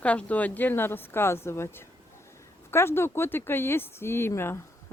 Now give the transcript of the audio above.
Каждого отдельно рассказывать. В каждого котика есть имя.